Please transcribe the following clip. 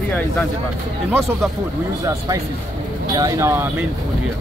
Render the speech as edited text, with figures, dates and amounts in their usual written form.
Here in Zanzibar. In most of the food, we use spices, yeah, in our main food here.